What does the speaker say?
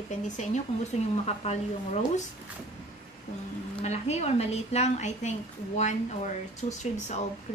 Depende sa inyo kung gusto niyo makapal yung rose. Kung malaki or maliit lang, I think 1 or 2 strips of